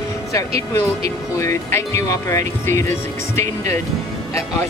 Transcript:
So it will include 8 new operating theatres, extended